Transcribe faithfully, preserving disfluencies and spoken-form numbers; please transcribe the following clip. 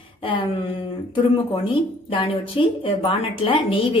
తురుముకొని దాన్ని వచ్చి బాణట్ల నెయ్యి.